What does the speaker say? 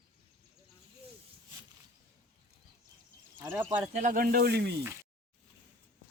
अरे परश्याला गंडवली मी.